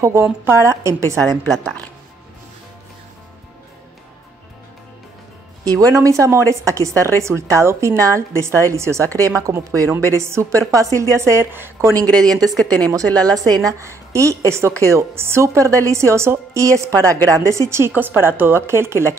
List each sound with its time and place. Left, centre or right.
0.0 s a woman's voice: right
1.5 s speech: centre
5.7 s a woman's voice: right
12.2 s a woman's voice: centre
12.8 s a woman's voice: right